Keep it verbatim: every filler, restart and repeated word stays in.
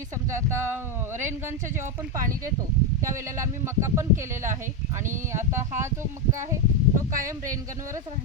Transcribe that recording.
समजा आता रेनगनचं जेव्हा आपण पाणी देतो, त्यावेळेला आम्ही मका पण केलेला आहे आणि आता हा जो मका आहे तो कायम रेनगनवरच राहणार.